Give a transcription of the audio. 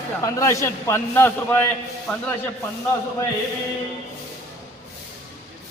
1550 रुपये, 1550 रुपये हे बी.